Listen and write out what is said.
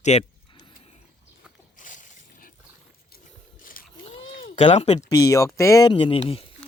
7 กำลังเป็นปีออกเต็มอยู่นี่นี่